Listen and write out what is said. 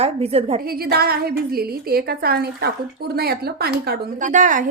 भिजत घाल. ही जी डाळ आहे भिजलेली ती एका चाळणीत टाकून पूर्ण यातलं पाणी काढून, ती डाळ आहे.